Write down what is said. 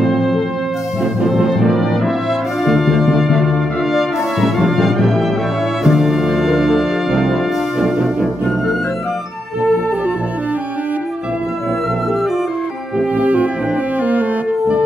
(no speech)